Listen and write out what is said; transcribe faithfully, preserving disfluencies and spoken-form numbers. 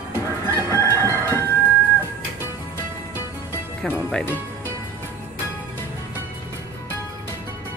Come on, baby.